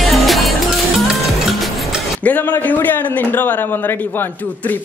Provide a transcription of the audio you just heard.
നമ്മളെ ഡ്യൂട്ടിയാണ് ഇന്ന് ഇൻട്രോ പറയാൻ പോകുന്നത്. റെഡി, 1 2 3.